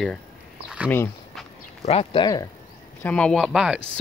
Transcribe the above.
Here. I mean, right there. Every time I walk by, it's